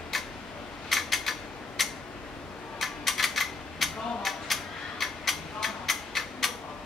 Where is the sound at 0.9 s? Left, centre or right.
Centre.